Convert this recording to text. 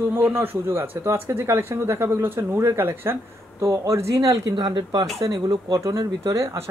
সুবর্ণ সুযোগ আছে। তো আজকে যে কালেকশনগুলো দেখাবো এগুলো হচ্ছে নূরের কালেকশন। তো অরিজিনাল কিন্তু 100% এগুলো কটনের ভিতরে। আশা